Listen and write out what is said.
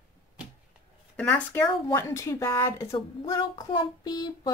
The mascara wasn't too bad. It's a little clumpy, but